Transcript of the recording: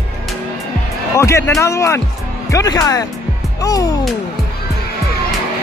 Oh, getting another one. Go to Kaya. Oh.